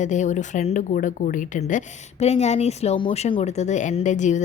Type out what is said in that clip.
അതേ ഒരു ഫ്രണ്ട് കൂടെ കൂടിയിട്ടുണ്ട്. പിന്നെ ഞാൻ ഈ സ്ലോ മോഷൻ കൊടുത്തത് എന്റെ ജീവിതത്തിൽ.